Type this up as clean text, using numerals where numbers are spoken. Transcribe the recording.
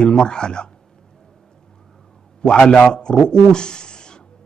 المرحلة وعلى رؤوس.